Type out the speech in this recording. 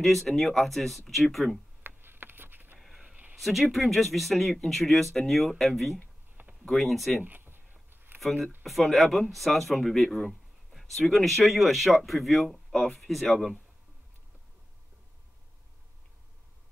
Introduce a new artist, G Prim. So G Prim just recently introduced a new MV, Going Insane, from the album Sounds from the Bedroom. So we're going to show you a short preview of his album.